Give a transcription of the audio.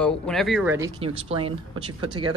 Whenever you're ready, can you explain what you've put together?